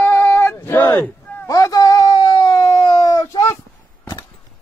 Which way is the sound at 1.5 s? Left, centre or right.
Left.